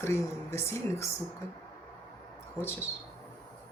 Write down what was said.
Майстрині весільних суконь. Хочеш?